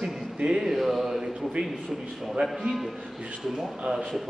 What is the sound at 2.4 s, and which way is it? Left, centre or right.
Speech, right.